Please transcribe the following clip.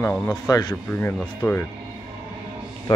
У нас также примерно стоит.